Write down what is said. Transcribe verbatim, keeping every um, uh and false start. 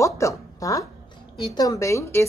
Botão, tá? E também esse